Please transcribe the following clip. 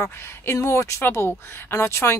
in more trouble and are trying